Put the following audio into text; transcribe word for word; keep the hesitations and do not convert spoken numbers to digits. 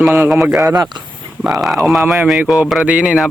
Mga kamag-anak. Baka ako mamaya may cobra din eh.